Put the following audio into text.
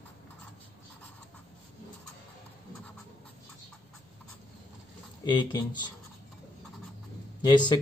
1 inch या इससे।